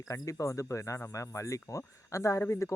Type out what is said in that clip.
கண்டிப்பா வந்து பார்த்தீங்கன்னா நம்ம மல்லிக்கும் அந்த அரவிந்துக்கும்.